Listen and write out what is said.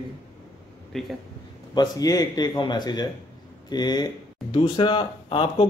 ठीक है, बस ये एक take home message है कि दूसरा आपको।